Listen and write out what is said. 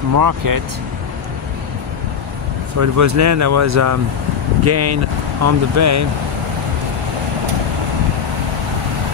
Market. So it was land that was gained on the bay.